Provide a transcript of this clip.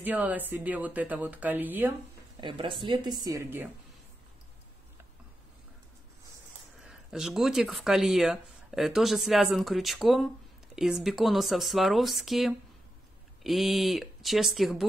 Сделала себе вот это вот колье, браслет и серьги. Жгутик в колье тоже связан крючком из биконусов Сваровски и чешских.